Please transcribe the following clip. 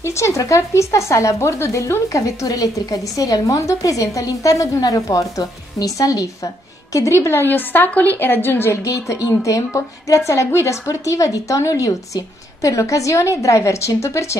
Il centrocampista sale a bordo dell'unica vettura elettrica di serie al mondo presente all'interno di un aeroporto, Nissan Leaf, che dribbla gli ostacoli e raggiunge il gate in tempo grazie alla guida sportiva di Tonio Liuzzi, per l'occasione driver 100%